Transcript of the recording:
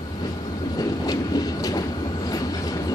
(no speech)